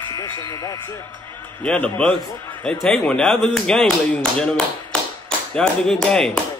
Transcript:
Yeah, the Bucks, they take one. That was a good game, ladies and gentlemen. That was a good game.